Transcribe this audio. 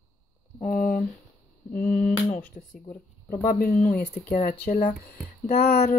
Nu știu sigur. Probabil nu este chiar acela, dar.